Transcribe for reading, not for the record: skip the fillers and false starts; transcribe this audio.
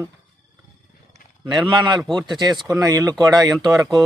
నిర్మాణాలు పూర్తి చేసుకున్న ఇల్లు కూడా ఇంతవరకు.